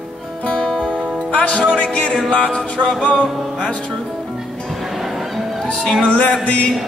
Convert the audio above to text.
I sure to get in lots of trouble, that's true. I seem to let the